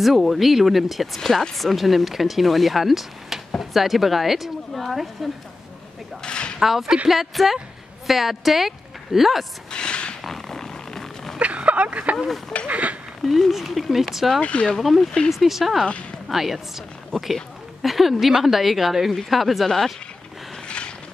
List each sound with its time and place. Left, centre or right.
0.0 s speech: centre
1.2 s speech: centre
6.2 s a sound: left
6.6 s a woman's voice: centre
9.7 s a sound: left
10.2 s a sound: centre
10.7 s vehicle: centre
11.3 s speech: right
13.5 s speech: centre
14.4 s speech: left
14.8 s speech: centre
17.1 s speech: centre
17.8 s speech: centre
20.6 s mechanisms: left